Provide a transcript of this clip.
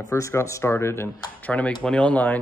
I first got started and trying to make money online.